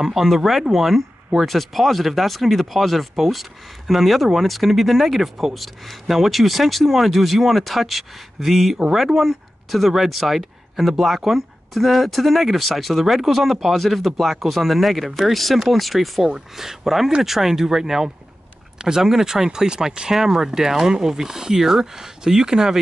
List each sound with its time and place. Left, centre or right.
0.0 s speech: centre
1.4 s speech: centre
16.3 s speech: centre